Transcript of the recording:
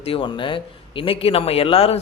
1. இன்னைக்கு நம்ம எல்லாரும்.